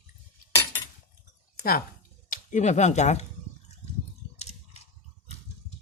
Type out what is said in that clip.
จ้า อิ่มแล้วพี่น้องจ๋า